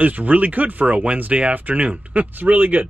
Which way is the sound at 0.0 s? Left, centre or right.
Right.